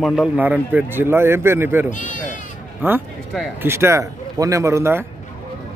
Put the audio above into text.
మండల్, నారాయణపేట జిల్లా. ఏం పేరు నీ పేరు? కిష్టా. ఫోన్ నెంబర్ ఉందా?